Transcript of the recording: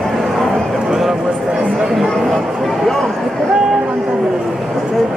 Después de la vuelta.